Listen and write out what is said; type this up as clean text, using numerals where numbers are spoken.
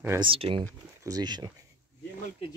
Resting position.